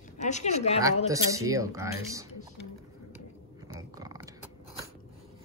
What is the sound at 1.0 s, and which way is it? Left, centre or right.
Speech, centre.